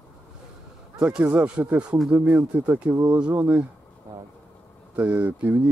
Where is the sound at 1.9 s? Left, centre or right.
Right.